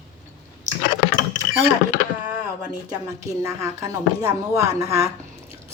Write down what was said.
สวัสดีค่ะ วันนี้จะมากินนะคะ ขนมที่ทำเมื่อวานนะคะ